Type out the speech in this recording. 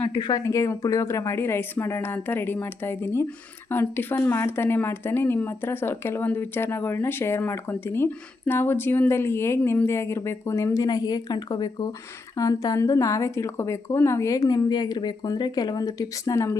ಟಿಫನ್ಗೆ ಪುಳಿಯೋಗರೆ ಮಾಡಿ ರೈಸ್ ಮಾಡೋಣ ಅಂತ ರೆಡಿ ಮಾಡ್ತಾಯಿದ್ದೀನಿ. ಟಿಫನ್ ಮಾಡ್ತಾನೆ ಮಾಡ್ತಾನೆ ನಿಮ್ಮ ಹತ್ರ ಕೆಲವೊಂದು ವಿಚಾರಗಳನ್ನ ಶೇರ್ ಮಾಡ್ಕೊತೀನಿ. ನಾವು ಜೀವನದಲ್ಲಿ ಹೇಗೆ ನೆಮ್ಮದಿಯಾಗಿರಬೇಕು, ನೆಮ್ಮದಿನ ಹೇಗೆ ಕಂಡ್ಕೋಬೇಕು ಅಂತ ಅಂದು ನಾವೇ ತಿಳ್ಕೊಬೇಕು. ನಾವು ಹೇಗೆ ನೆಮ್ಮದಿಯಾಗಿರಬೇಕು ಅಂದರೆ ಕೆಲವೊಂದು ಟಿಪ್ಸ್ನ ನಮ್ಮ.